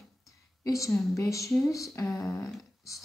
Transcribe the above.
3500.